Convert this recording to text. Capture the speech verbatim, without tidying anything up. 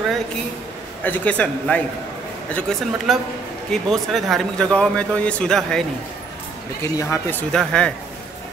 है कि education life, education मतलब कि बहुत सारे धार्मिक जगहों में तो ये सुविधा है नहीं, लेकिन यहाँ पे सुविधा है।